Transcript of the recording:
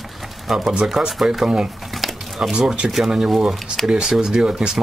а под заказ, поэтому обзорчик я на него, скорее всего, сделать не смогу.